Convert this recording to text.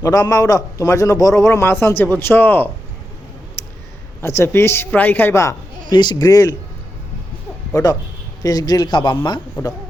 ওটা আম্মা, ওটা তোমার জন্য বড় বড় মাছ আনছে, বুঝছো? আচ্ছা, ফিশ ফ্রাই খাইবা, ফিশ গ্রিল, ওটা ফিশ গ্রিল খাবা আম্মা, ওটা।